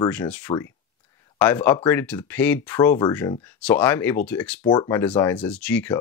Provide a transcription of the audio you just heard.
Version is free. I've upgraded to the paid Pro version, so I'm able to export my designs as Gcode.